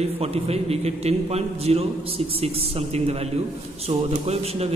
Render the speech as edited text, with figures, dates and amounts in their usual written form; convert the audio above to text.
45, we get 10.066 something the value. So the coefficient of